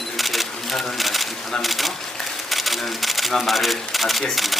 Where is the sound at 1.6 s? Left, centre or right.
Centre.